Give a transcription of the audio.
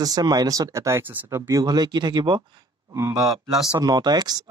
আছে, মাইনাছত এটা এক্স আছে, তো বিয়োগ হ'লে কি থাকিব? বা প্লাছত নটা এক্স।